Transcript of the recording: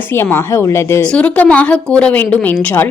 அவசியமாக உள்ளது. சுருக்கமாக கூற வேண்டும் என்றால்,